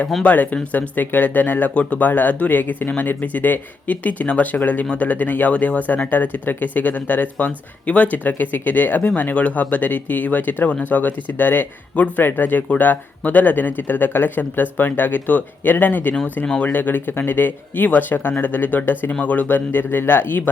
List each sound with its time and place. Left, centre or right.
0.2 s speech: left
1.7 s speech: left
11.9 s speech: left
12.2 s speech: left